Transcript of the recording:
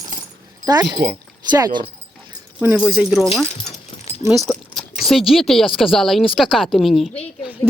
Так? Тихо. Сядь. Вони возять дрова. Сидіти, я сказала, і не скакати мені.